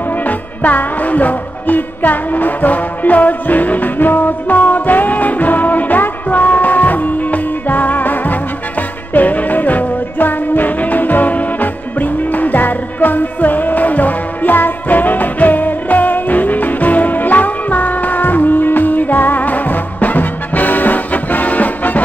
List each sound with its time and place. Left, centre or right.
0.2 s music: left